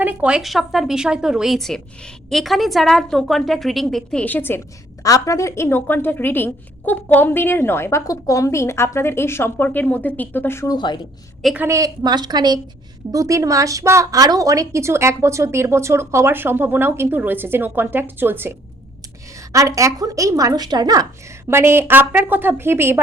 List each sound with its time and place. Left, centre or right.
0.0 s a woman's voice: centre
0.4 s a woman's voice: centre
1.5 s a woman's voice: centre
4.2 s a woman's voice: left
5.0 s a woman's voice: left
10.7 s a woman's voice: left
11.4 s a woman's voice: centre
12.0 s a woman's voice: right
13.1 s a woman's voice: right
19.4 s speech: right
21.4 s a woman's voice: right